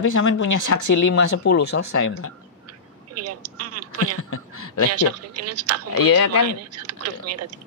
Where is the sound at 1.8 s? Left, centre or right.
Left.